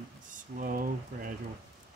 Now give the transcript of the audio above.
Slow, gradual.